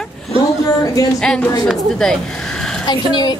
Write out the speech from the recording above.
Mulder against And it was the day. And can you